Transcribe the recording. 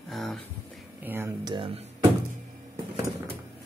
And.